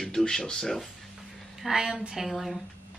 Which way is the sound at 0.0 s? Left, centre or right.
Centre.